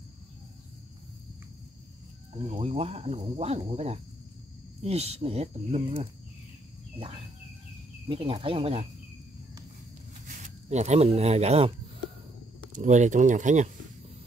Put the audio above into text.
Anh gụi quá, anh gụi quá gụi cả nhà. Nó dễ tùm lum nữa. Dạ. Biết cái nhà thấy không cả nhà? Cả nhà thấy mình gỡ không? Quay đây cho cả nhà thấy nha.